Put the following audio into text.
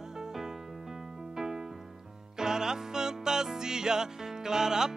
Clara fantasia, clara.